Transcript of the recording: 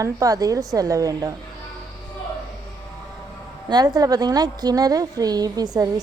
மண் பாதையில் செல்ல வேண்டும். நிலத்தில் பார்த்திங்கன்னா கிணறு, free EB service.